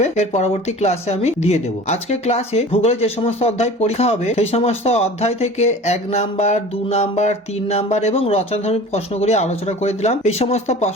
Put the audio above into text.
এর পরবর্তী ক্লাসে আমি দিয়ে দেবো। আজকে ক্লাসে ভূগোলের যে সমস্ত অধ্যায় পরীক্ষা হবে সেই সমস্ত অধ্যায় থেকে 1 number, 2 number, 3 number এবং রচনাধর্মী প্রশ্নগুলি আলোচনা করে দিলাম। এই সমস্ত।